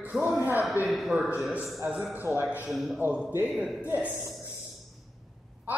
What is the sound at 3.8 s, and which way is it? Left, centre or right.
Speech, right.